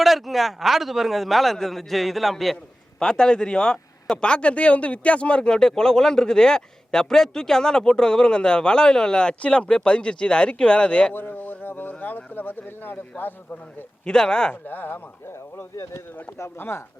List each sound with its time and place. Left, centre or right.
0.0 s a man's voice: centre
11.1 s speech: left
14.0 s a man's voice: centre
14.6 s speech: left
15.7 s speech: left